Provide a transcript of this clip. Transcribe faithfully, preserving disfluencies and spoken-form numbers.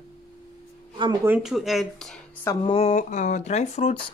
I'm going to add some more uh, dry fruits.